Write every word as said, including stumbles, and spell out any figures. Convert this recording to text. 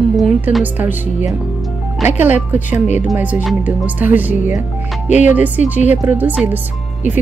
Muita nostalgia. Naquela época eu tinha medo, mas hoje me deu nostalgia. E aí eu decidi reproduzi-los. E